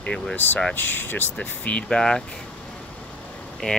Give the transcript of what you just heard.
It was such just the feedback.